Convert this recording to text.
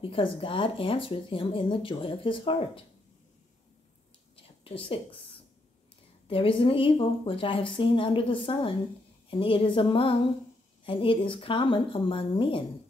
Because God answereth him in the joy of his heart. Chapter 6. There is an evil which I have seen under the sun, and it is common among men.